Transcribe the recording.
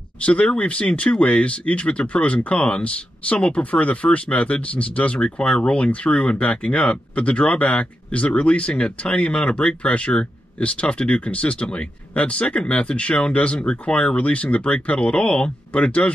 So there we've seen two ways, each with their pros and cons. Some will prefer the first method since it doesn't require rolling through and backing up, but the drawback is that releasing a tiny amount of brake pressure is tough to do consistently. That second method shown doesn't require releasing the brake pedal at all, but it does